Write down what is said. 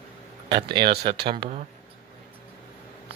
At the end of September.